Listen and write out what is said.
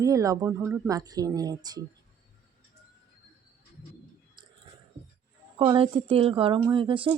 লবণ হলুদ মাখিয়ে নিয়েছি। কড়াইতে তেল গরম হয়ে গেছে।